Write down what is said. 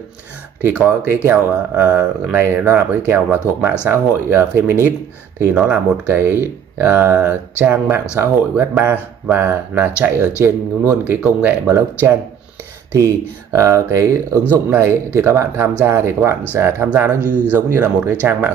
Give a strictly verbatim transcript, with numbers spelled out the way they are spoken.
Thì có cái kèo uh, này nó là một cái kèo mà thuộc mạng xã hội uh, Feminist, thì nó là một cái uh, trang mạng xã hội web ba và là chạy ở trên luôn cái công nghệ blockchain. Thì uh, cái ứng dụng này ấy, thì các bạn tham gia thì các bạn sẽ tham gia nó như giống như là một cái trang mạng.